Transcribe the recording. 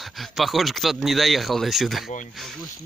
Похоже, кто-то не доехал до сюда. Огонь.